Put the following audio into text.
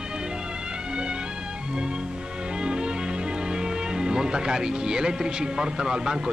Montacarichi elettrici portano al banco